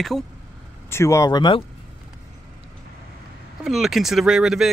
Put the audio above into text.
To our remote. Having a look into the rear of the vehicle.